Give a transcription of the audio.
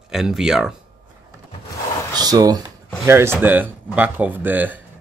NVR. So here is the back of the